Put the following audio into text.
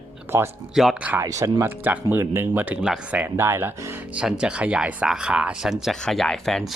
พอยอดขายฉันมาจาก10,000มาถึงหลักแสนได้แล้ว ฉันจะขยายสาขา ฉันจะขยายแฟรน